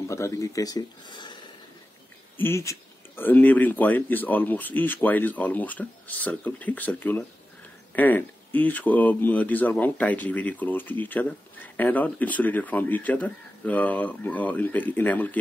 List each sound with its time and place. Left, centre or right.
0.1 s speech: centre